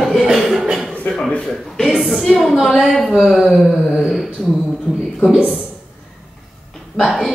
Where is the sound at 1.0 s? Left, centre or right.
Centre.